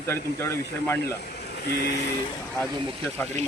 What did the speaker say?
आणि तुमच्याकडे विषय मांडला की हा जो मुख्य सागरी.